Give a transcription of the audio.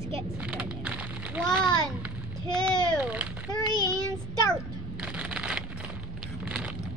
Get started. 1, 2, 3, and start.